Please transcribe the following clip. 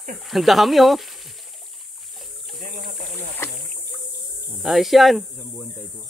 Ang dami oh. Ayos yan. Isang buwan pa ito.